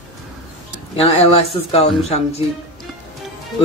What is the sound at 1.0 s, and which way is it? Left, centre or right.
Speech, centre.